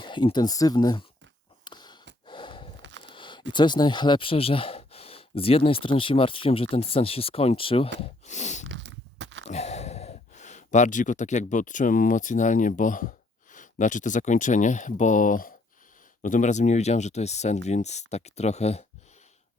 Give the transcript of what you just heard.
Intensywny. I co jest najlepsze, że z jednej strony się martwiłem, że ten sen się skończył. Bardziej go tak jakby odczułem emocjonalnie, bo znaczy to zakończenie, bo no tym razem nie wiedziałem, że to jest sen, więc tak trochę.